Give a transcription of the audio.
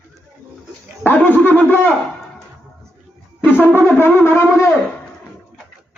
Atrocity म्हटलं की संपूर्ण ग्रामीण भागामध्ये.